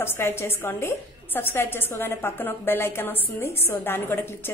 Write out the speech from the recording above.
Subscribe చేసుకోండి. Subscribe చేసుకోగానే పక్కన ఒక బెల్ ఐకాన్ వస్తుంది, సో దాన్ని కూడా క్లిక్.